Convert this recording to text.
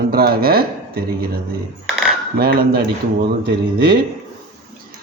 நன்றாக தெரிகிறது. மேலேருந்து அடிக்கும் போதும் தெரியுது.